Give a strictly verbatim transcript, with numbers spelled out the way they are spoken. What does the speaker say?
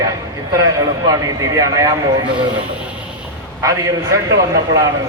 ഇത്ര എളുപ്പമാണ് ഈ തിരി അണയാൻ പോകുന്നത് എന്നുള്ളത്. അത് ഈ റിസൾട്ട് വന്നപ്പോഴാണ്.